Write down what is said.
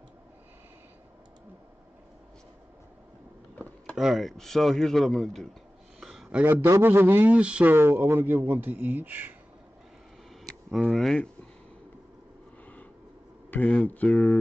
All right, so here's what I'm going to do. I got doubles of these, so I want to give one to each. All right. Panther.